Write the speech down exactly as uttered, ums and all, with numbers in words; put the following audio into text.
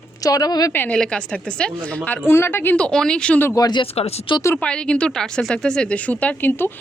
চড়াভাবে প্যানেলে কাজ থাকতেছে। আর উন্নাটা কিন্তু অনেক সুন্দর গর্জিয়াস করা আছে, চতুর পায়ে কিন্তু টার্সেল থাকতেছে, যে সুতার কিন্তু।